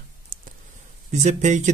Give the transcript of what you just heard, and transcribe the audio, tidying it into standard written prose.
Bize P2